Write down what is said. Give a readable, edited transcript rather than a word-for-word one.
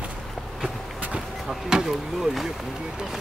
바퀴가 저기서 이게 공중에 떴어.